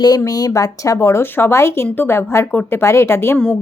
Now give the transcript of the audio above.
মেয়ে, বাচ্চা, বড় সবাই কিন্তু ব্যবহার করতে পারে এটা দিয়ে মুখ।